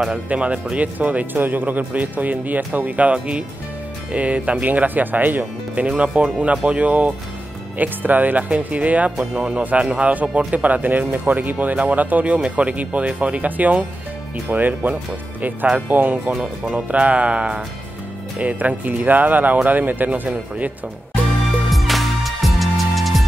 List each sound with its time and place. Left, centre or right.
0.1 s speech: right
9.3 s speech: centre
9.6 s speech: right
16.7 s speech: right
20.2 s speech: right
21.7 s music: centre